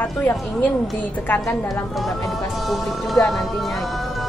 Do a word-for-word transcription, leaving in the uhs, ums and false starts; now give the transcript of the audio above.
Yang ingin ditekankan dalam program edukasi publik juga nantinya gitu.